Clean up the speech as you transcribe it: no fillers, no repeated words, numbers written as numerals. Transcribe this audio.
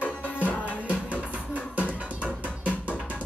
Fire and smoke.